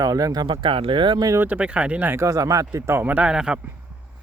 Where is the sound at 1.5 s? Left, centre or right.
Right.